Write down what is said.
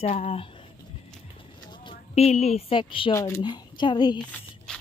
Sa pili section. Charis.